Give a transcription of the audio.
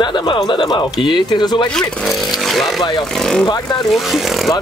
Nada mal, nada mal. E tem um Leg Rip. Lá vai, ó. O Ragnarok. Lá.